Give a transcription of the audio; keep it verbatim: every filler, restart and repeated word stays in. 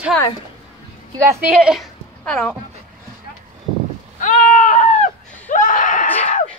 Time. You guys see it? I don't. Ah! Ah!